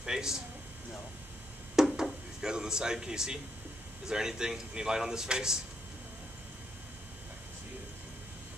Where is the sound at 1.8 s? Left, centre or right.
Centre.